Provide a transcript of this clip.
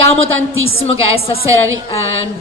Tantissimo che stasera.